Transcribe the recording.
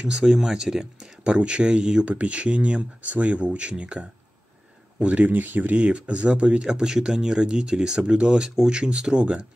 Своей матери, поручая ее попечением своего ученика. У древних евреев заповедь о почитании родителей соблюдалась очень строго.